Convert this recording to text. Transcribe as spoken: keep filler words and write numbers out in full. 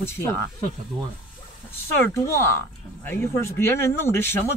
不起啊。事可多了。事儿多啊！哎，一会儿是别人弄的什么。